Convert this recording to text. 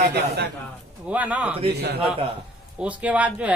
हुआ ना। हाँ। उसके बाद जो है।